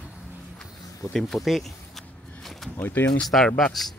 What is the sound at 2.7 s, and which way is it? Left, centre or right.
Speech, left.